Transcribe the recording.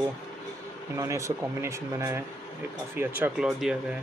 इन्होंने इसका कॉम्बिनेशन बनाया है, ये काफ़ी अच्छा क्लॉथ दिया गया है।